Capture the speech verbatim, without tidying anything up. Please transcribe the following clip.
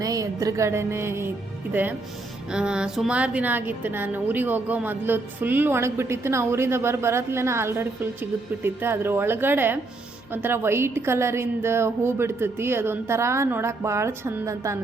ಎದುರುಗಡೆನೇ ಇದೆ. ಸುಮಾರು ದಿನ ಆಗಿತ್ತು ನಾನು ಊರಿಗೆ ಹೋಗೋ ಮೊದಲು ಫುಲ್ ಒಣಗಿಬಿಟ್ಟಿತ್ತು. ನಾವು ಊರಿಂದ ಬರ್ ಬರತ್ಲೇನ ಆಲ್ರೆಡಿ ಫುಲ್ ಚಿಗುತ್ಬಿಟ್ಟಿತ್ತು. ಅದ್ರ ಒಳಗಡೆ ಒಂಥರ ವೈಟ್ ಕಲರಿಂದ ಹೂ ಬಿಡ್ತೈತಿ, ಅದೊಂಥರ ನೋಡಕ್ಕೆ ಭಾಳ ಚಂದ ಅಂತ.